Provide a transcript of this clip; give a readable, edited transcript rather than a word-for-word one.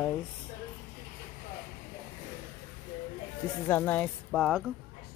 Guys, this is a nice bag.